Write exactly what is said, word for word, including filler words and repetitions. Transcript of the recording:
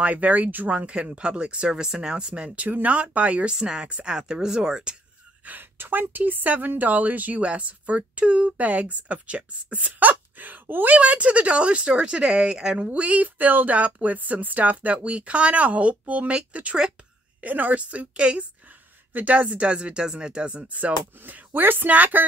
My very drunken public service announcement to not buy your snacks at the resort. twenty-seven dollars U S for two bags of chips. So we went to the dollar store today and we filled up with some stuff that we kind of hope will make the trip in our suitcase. If it does, it does. If it doesn't, it doesn't. So we're snackers.